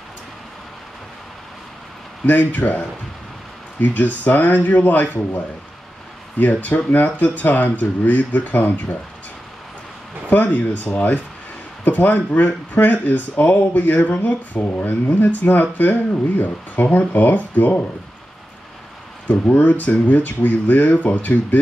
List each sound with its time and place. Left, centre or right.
2.2 s speech: left
3.8 s speech: left
10.3 s speech: left
19.2 s speech: left